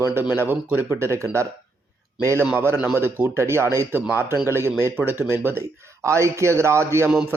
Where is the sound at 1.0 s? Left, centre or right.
Right.